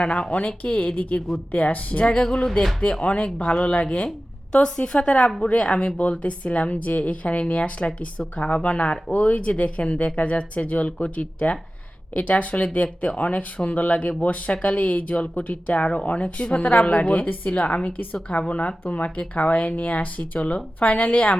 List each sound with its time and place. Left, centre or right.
0.0 s a woman's voice: left